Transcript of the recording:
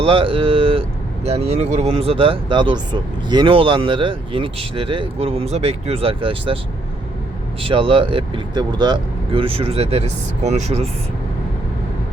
Yani yeni grubumuza da, daha doğrusu yeni olanları, yeni kişileri grubumuza bekliyoruz arkadaşlar. İnşallah hep birlikte burada görüşürüz, ederiz, konuşuruz.